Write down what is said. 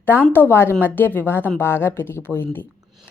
దాంతో వారి మధ్య వివాదం బాగా పెరిగిపోయింది.